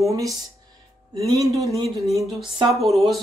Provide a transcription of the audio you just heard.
Lindo, lindo, lindo, saboroso.